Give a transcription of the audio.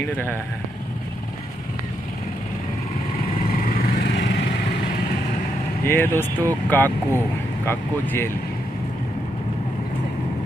रहा है। ये है दोस्तों काको जेल।